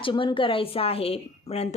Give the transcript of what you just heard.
आचमन करायचं आहे. नंतर.